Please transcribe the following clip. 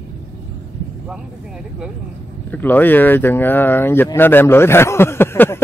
Quấn cái này đứt lưỡi luôn. Đứt lưỡi chừng vịt nó đem lưỡi theo.